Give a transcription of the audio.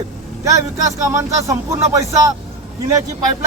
त्या विकास कामांचा संपूर्ण पैसा, पिण्याची पाईपलाईन.